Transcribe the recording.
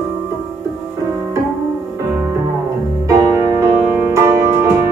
(no speech)